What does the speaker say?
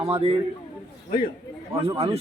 আমাদের।